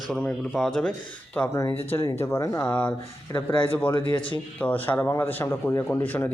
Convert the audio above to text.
শোরুমে এগুলো পাওয়া যাবে। তো আপনারা নিতে চাইলে নিতে পারেন। আর এটা প্রাইসও বলে দিয়েছি। তো সারা বাংলাদেশে আমরা কুরিয়ার কন্ডিশনে।